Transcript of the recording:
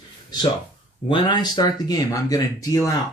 So when I start the game, I'm going to deal out